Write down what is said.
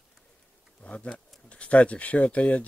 Ладно. Кстати, все это я